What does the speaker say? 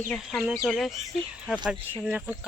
সামনে চলে এসেছি, আর বাড়ির সামনে এখন।